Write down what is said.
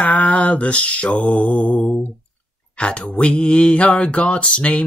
Show hat we are God's name.